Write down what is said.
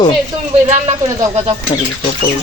তুমি রান্না করে দাও, যাও।